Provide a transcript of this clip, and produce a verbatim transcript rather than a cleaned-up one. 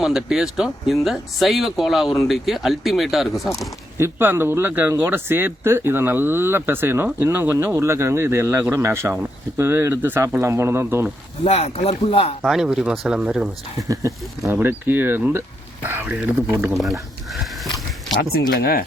அந்த டேஸ்ட்டும் இந்த சைவ கோலா உருண்டைக்கு அல்டிமேட்டா இருக்கும் சாப்பிடும். இப்போ அந்த உருளைக்கிழங்கோட சேர்த்து இதை நல்லா பிசையணும். இன்னும் கொஞ்சம் உருளைக்கிழங்கு இது எல்லாம் கூட மேஷ் ஆகணும். இப்போவே எடுத்து சாப்பிடலாம் போன தான் தோணும். நல்லா கலர்ஃபுல்லா. பானிபூரி மசாலா மாதிரி இருக்கும் மாஸ்டர். அப்படியே கீழே இருந்து அப்படியே எடுத்து போட்டுப்போம் மேலே. பாத்தீங்களாங்க?